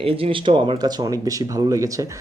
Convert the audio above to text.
এই জিনিসটাও আমার কাছে অনেক বেশি ভালো লেগেছে।